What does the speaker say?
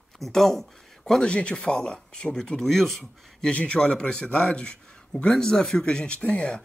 Então, quando a gente fala sobre tudo isso e a gente olha para as cidades, o grande desafio que a gente tem é: